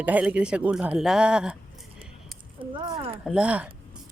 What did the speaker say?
Gahi lagi na siya ulo. Hala. Hala. Hala.